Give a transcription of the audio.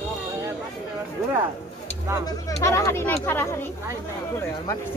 খারাহারি নাই, খারাহারি।